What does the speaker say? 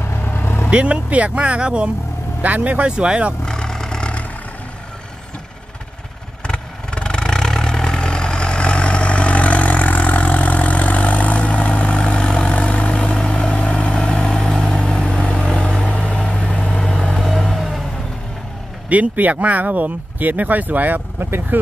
ดินมันเปียกมากครับผมดันไม่ค่อยสวยหรอก ดินเปียกมากครับผมกรีดไม่ค่อยสวยครับมันเป็นคลื่น